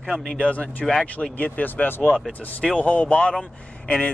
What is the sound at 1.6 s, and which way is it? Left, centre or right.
Speech, left.